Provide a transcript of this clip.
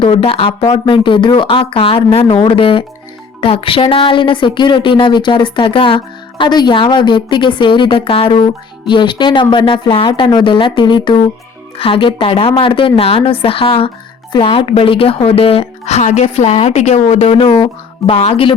ದೊಡ್ಡ ಅಪಾರ್ಟ್ಮೆಂಟ್ ಎದುರು ಆ ಕಾರ್ನ ನೋಡಿದೆ. ತಕ್ಷಣ ಅಲ್ಲಿನ ಸೆಕ್ಯೂರಿಟಿನ ವಿಚಾರಿಸಿದಾಗ ಅದು ಯಾವ ವ್ಯಕ್ತಿಗೆ ಸೇರಿದ ಕಾರು, ಎಷ್ಟನೇ ನಂಬರ್ನ ಫ್ಲ್ಯಾಟ್ ಅನ್ನೋದೆಲ್ಲ ತಿಳಿತು. ಹಾಗೆ ತಡ ಮಾಡದೆ ನಾನು ಸಹ ಫ್ಲ್ಯಾಟ್ ಬಳಿಗೆ ಹೋದೆ. ಹಾಗೆ ಫ್ಲ್ಯಾಟಿಗೆ ಹೋದವನು ಬಾಗಿಲು.